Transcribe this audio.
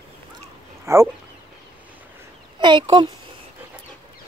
Hou. Nee, kom.